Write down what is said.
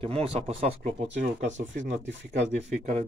Mult, să apăsați clopoțelul ca să fiți notificați de fiecare.